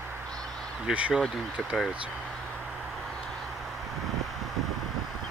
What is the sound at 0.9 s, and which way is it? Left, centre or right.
Speech, centre.